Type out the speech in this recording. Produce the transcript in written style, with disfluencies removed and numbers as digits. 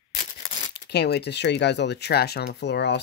Can't wait to show you guys all the trash on the floor also.